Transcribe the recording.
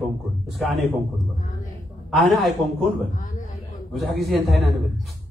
ኣይኮንኩን። እስከ ኣነ ኣይኮንኩን በሉ። ኣነ ኣይኮንኩን በሉ። ብዙሕ ግዜ እንታይ ኢና ንብል?